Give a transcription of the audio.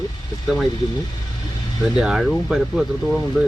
വ്യക്തമായിരിക്കുന്നു. അതിന്റെ ആഴവും പരപ്പും എത്രത്തോളം ഉണ്ട്.